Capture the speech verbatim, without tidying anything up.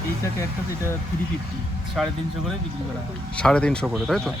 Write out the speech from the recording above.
এইটা ক্যাকটাস, এটা three fifty, সাড়ে তিনশো করে বিক্রি করা হয়। সাড়ে তিনশো করে, তাই তো? হ্যাঁ।